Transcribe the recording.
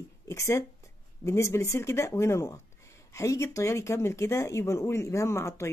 اكسات بالنسبة للسلك ده، وهنا نقط. هيجي التيار يكمل كده، يبقى نقول الإبهام مع التيار.